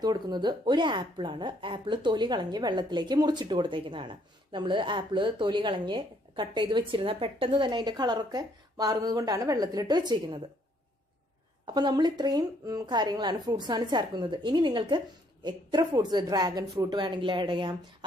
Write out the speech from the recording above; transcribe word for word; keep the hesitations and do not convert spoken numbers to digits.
കൊടുക്കുന്നത് ഒരു ആപ്പിളാണ്. ആപ്പിൾ തൊലി കളഞ്ഞ് വെള്ളത്തിലേക്ക് മുറിച്ചിട്ട് കൊടുത്തേക്കുന്നതാണ്. നമ്മൾ ആപ്പിള് തൊലി കളഞ്ഞ് കട്ട് ചെയ്ത് വെച്ചിരുന്ന പെട്ടെന്ന് തന്നെ അതിന്റെ കളറൊക്കെ മാറുന്നത് കൊണ്ടാണ് വെള്ളത്തിലിട്ട് വെച്ചേക്കുന്നത്. അപ്പോൾ നമ്മൾ ഇത്രയും കാര്യങ്ങളാണ്, ഫ്രൂട്ട്സാണ് ചേർക്കുന്നത്. ഇനി നിങ്ങൾക്ക് എത്ര fruits, dragon fruit വേണമെങ്കിൽ ആഡ് ചെയ്യാം.